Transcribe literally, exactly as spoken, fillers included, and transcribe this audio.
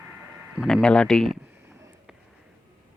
মানে মেলাটি।